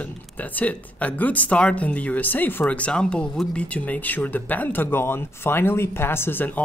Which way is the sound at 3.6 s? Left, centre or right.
Left.